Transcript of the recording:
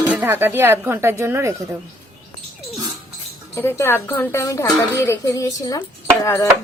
ঢাকা দিয়ে আধ ঘন্টার জন্য রেখে দেবো। এটাকে আধ ঘন্টা আমি ঢাকা দিয়ে রেখে দিয়েছিলাম, আর আরো আধ